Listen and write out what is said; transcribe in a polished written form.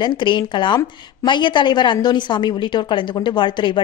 Crane Kalam, மைய தலைவர் அந்தோணிசாமி உள்ளிட்டோர் கலந்து கொண்டு வாழ்த்துரை.